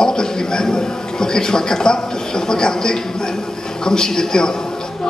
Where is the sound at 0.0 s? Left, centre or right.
Left.